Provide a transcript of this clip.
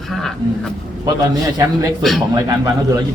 ครับ เพราะตอนนี้แชมป์เล็กสุดของรายการ ONE ก็คือ